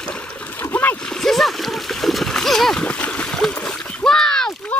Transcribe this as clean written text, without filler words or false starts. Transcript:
Oh my, sisa. Wow!